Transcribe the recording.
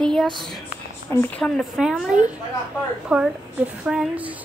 See us and become the family, part of the friends.